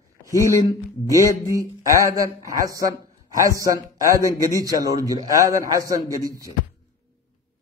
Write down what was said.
Hilin Geedi Aadan Xasan, Xasan Aadan Gadiija la odhan jiray, Aadan Xasan Gadiije.